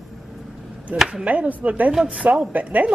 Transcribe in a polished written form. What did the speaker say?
The tomatoes look, they look so bad. They